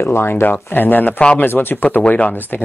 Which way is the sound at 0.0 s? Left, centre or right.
Left.